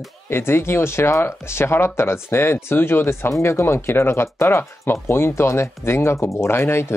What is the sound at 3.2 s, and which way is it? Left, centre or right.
Speech, left.